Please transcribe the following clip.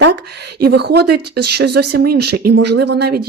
Так? І виходить щось зовсім інше, і, можливо, навіть.